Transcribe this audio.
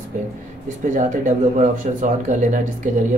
इस पे जाते developer option on कर लेना, जिसके ज़रिए।